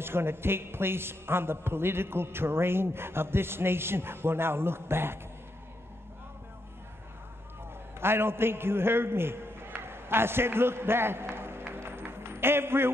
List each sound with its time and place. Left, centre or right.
0.0 s a man's voice: right
8.0 s a man's voice: right
9.8 s a sound: right